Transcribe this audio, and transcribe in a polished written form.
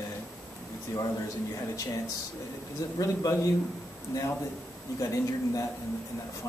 With the Oilers, and you had a chance. Does it really bug you now that you got injured in that final?